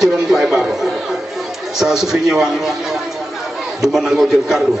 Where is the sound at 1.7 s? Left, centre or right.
Centre.